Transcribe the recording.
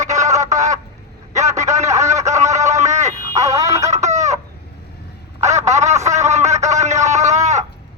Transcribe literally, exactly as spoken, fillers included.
केल्या जातात. या ठिकाणी हल्ले करणाऱ्याला मी आव्हान करतो, अरे, बाबासाहेब आंबेडकरांनी आम्हाला.